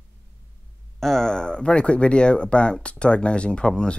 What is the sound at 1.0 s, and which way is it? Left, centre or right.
Speech, centre.